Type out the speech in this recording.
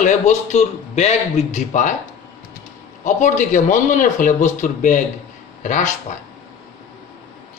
বস্তুর বেগ বৃদ্ধি পায়, অপরদিকে মন্দনের ফলে বস্তুর বেগ হ্রাস পায়।